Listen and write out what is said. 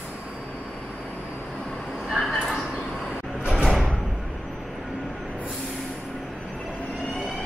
(no speech)